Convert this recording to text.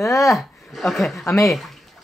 Okay, I made it.